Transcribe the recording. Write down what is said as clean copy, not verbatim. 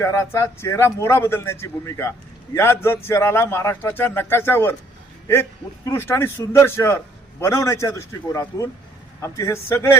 शहराचा चेहरा मोहरा बदलण्याची भूमिका, या जत शहराला महाराष्ट्राच्या नकाशावर एक उत्कृष्ट आणि सुंदर शहर बनवण्याच्या दृष्टिकोनातून आमचे हे सगळे.